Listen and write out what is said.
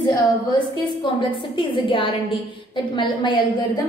Worst case complexity is a guarantee that my algorithm